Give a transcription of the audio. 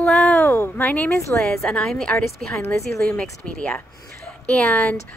Hello, my name is Liz and I'm the artist behind Lizzy Lou Mixed Media. And